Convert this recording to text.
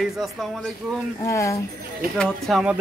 আসসালামু আলাইকুম। হ্যাঁ, এটা হচ্ছে আমাদের।